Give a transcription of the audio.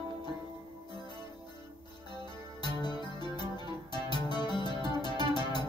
(no speech)